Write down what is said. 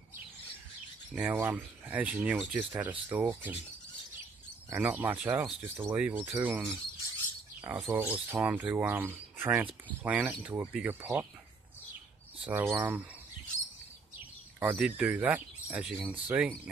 Now, as you knew, it just had a stalk and not much else, just a leaf or two, and I thought it was time to transplant it into a bigger pot. So I did do that, as you can see.